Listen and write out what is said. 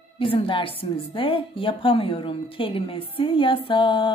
Bizim dersimizde yapamıyorum kelimesi yasak.